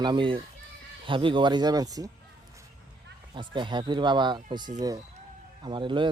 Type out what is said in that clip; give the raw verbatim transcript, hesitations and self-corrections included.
আমি হ্যাপি গোবারি যাবেনছি। আজকে হ্যাপির বাবা কইছে যে আমার লয়ে।